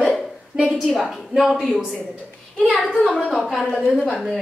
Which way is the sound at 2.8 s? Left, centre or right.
Centre.